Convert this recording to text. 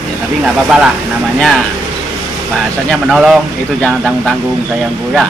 Ya, tapi nggak apa-apa lah, namanya bahasanya menolong itu jangan tanggung-tanggung sayangku ya.